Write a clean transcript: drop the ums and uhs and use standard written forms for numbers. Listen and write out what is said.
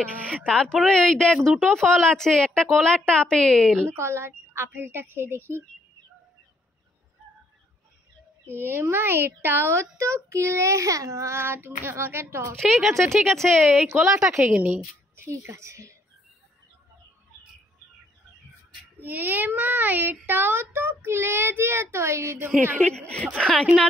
তারপরে ওই দেখ দুটো ফল আছে, একটা কলা একটা আপেল। আমি কলা আপেলটা খেয়ে দেখি। এ মা, এটাও তো ক্লে। তুমি আমাকে ঠিক আছে ঠিক আছে, এই কলাটা খেয়ে নি। ঠিক আছে। এ মা, এটাও তো ক্লে দিয়ে তৈরি। তাই না?